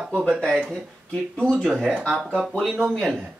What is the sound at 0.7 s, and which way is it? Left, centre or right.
Speech, centre.